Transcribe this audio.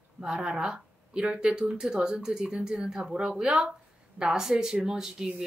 말아라. 이럴 때 don't, doesn't, didn't는 다 뭐라고요? not을 짊어지기 위해.